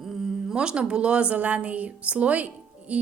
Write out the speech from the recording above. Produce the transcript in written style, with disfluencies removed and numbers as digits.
Можна було зелений слой.